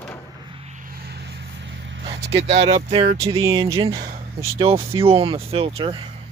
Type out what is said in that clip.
Let's get that up there to the engine. There's still fuel in the filter.